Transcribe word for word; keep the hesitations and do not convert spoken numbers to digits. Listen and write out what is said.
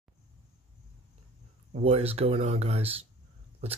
What is going on, guys? Let's